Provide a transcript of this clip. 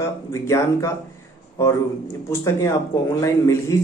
विज्ञान का, और पुस्तकें आपको ऑनलाइन मिल ही।